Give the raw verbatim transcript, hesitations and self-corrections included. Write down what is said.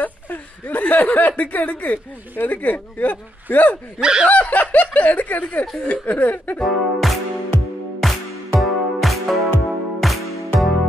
എടുക്ക് എടുക്ക് എടുക്ക് എടുക്ക് എടുക്ക്.